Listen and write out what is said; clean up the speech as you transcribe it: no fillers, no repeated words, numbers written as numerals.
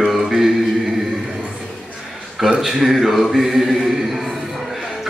রবে, কাছে রবে।